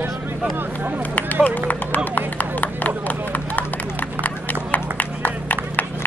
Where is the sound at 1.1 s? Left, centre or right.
Left.